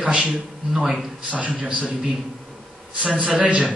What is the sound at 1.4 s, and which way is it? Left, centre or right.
Speech, right.